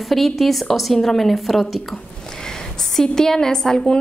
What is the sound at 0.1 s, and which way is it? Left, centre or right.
A woman's voice, centre.